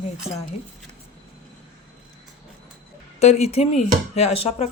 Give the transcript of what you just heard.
घ्यायचं आहे. तर इथे मी हे अशा प्रकारे.